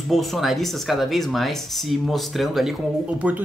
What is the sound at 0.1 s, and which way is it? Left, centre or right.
Speech, centre.